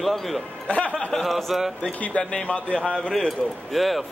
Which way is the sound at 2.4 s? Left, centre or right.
Left.